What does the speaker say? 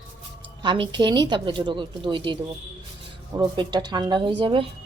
আমি খেয়ে নিই, তারপরে জোড়োকে একটু দই দিয়ে দেবো, ওরও পেটটা ঠান্ডা হয়ে যাবে।